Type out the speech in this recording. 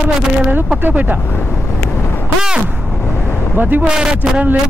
వేయలేదు, పక్క పెట్టా. బతికిపోయారా చరణ్.